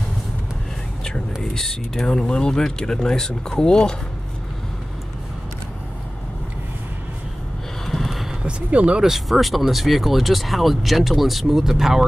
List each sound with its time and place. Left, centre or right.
1.4 s speech: centre
7.8 s snort: centre
8.4 s speech: right
9.0 s speech: centre